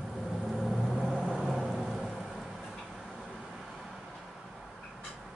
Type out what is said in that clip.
(no speech)